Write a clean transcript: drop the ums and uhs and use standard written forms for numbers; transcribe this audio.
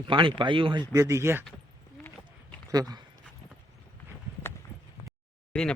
પાણી પાયું હોય, 2 દી ગયા. તો.